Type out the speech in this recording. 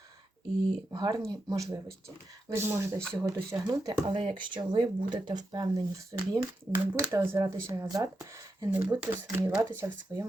І гарні можливості. Ви зможете всього досягнути, але якщо ви будете впевнені в собі, не будете озиратися назад і не будете сумніватися в своєму.